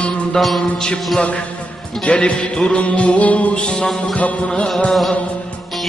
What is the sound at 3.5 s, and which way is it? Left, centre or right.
Music, left.